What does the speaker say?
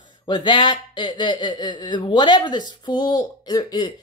With that, whatever this fool,